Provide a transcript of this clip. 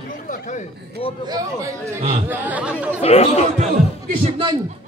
Number 2, Kishipnani.